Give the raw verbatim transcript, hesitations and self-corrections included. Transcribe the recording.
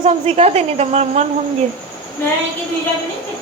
સમજી કાઢે નહીં તો મારું મન સમજે. મેં કીધું ઈજાજ નહીં.